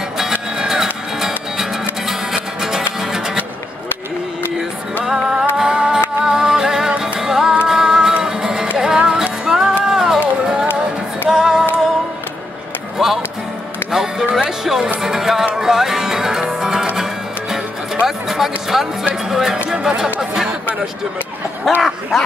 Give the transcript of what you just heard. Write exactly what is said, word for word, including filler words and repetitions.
We smile and smile and smile and smile. Wow, love the ratios in your eyes. Also meistens fange ich an zu experimentieren, was da passiert mit meiner Stimme.